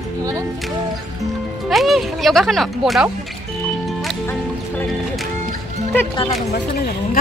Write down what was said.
ओइ इयाव गाखोनो बर्डआव।